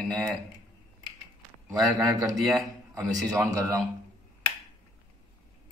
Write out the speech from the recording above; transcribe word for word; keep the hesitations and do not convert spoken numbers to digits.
मैंने wire connect कर दिया है, अब मैं स्विच ऑन कर रहा हूँ।